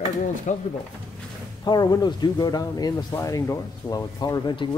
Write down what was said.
Everyone's comfortable. Power windows do go down in the sliding doors, along with power venting.